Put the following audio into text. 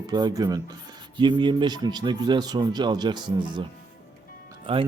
Toprağa gömün. 20-25 gün içinde güzel sonucu alacaksınızdır. Aynı